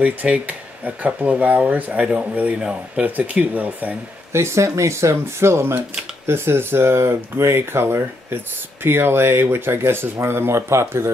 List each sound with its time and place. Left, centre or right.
0.0 s speech: right
4.3 s speech: right